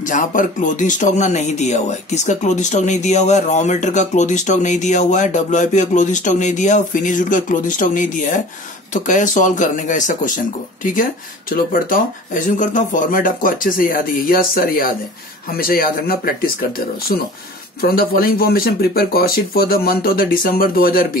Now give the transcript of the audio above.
जहां पर closing stock ना नहीं दिया हुआ है। किसका क्लोजिंग स्टॉक नहीं दिया हुआ है? रॉ मटेरियल का क्लोजिंग स्टॉक नहीं दिया हुआ है, WIP का क्लोजिंग स्टॉक नहीं दिया और फिनिश गुड का क्लोजिंग स्टॉक नहीं दिया है। तो कैसे सॉल्व करने का ऐसा क्वेश्चन को, ठीक है। चलो पढ़ता हूँ, एज्यूम करता हूँ फॉर्मेट आपको अच्छे से याद ही है। यस सर याद है, हमेशा याद रखना, प्रैक्टिस करते रहो। सुनो, from the following information prepare cost sheet for the month of the December 2020।